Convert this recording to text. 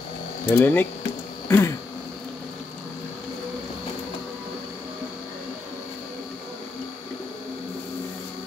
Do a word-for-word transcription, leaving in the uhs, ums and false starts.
Hellenic.